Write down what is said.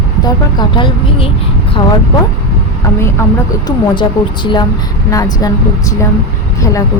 তারপর কাঁঠাল ভেঙে খাওয়ার পর আমরা একটু মজা করছিলাম, নাচ গান করছিলাম, খেলা।